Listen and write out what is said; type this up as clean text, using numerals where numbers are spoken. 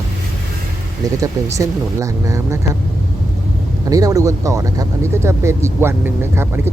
อันนี้ก็จะเป็นเส้นถนนรางน้ำนะครับ อันนี้เรามาดูกันต่อนะครับ อันนี้ก็จะเป็นอีกวันหนึ่งนะครับ อันนี้ก็